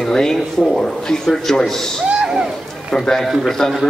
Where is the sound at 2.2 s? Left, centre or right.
Centre.